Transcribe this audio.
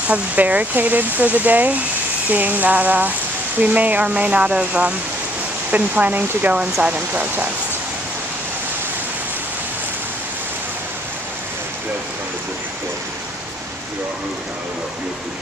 Have barricaded for the day, seeing that we may or may not have been planning to go inside and protest.